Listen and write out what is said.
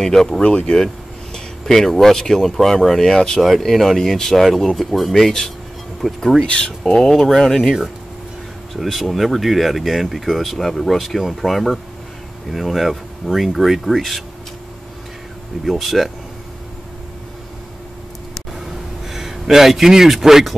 Cleaned up really good. Painted rust killing primer on the outside and on the inside a little bit where it mates. And put grease all around in here. So this will never do that again because it'll have the rust killing primer and it'll have marine grade grease. It'll be all set. Now you can use brake